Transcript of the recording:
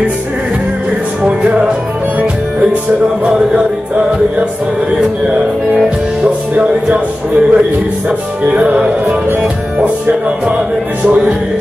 Λησμονιά, ρίξε τα μαργαριτάρια στα γρήμια, δώσ' την καρδιά σου εκεί στα σκυλιά, όσοι αγαπάνε τη ζωή.